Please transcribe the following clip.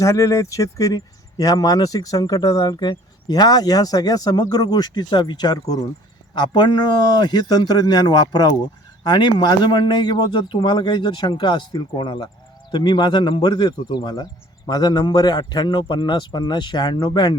झालेले आहेत शेतकरी ह्या मानसिक संकटात. ह्या ह्या सगळ्या समग्र गोष्टीचा विचार करून आपण हे तंत्रज्ञान वापरावं. आणि माझं म्हणणं आहे की बुवा, जर तुम्हाला काही जर शंका असतील कोणाला, तर मी माझा नंबर देतो तुम्हाला. माझा नंबर आहे 9850509692.